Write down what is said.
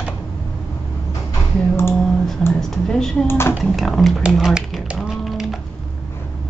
Cool. This one is division. I think that one's pretty hard to get wrong.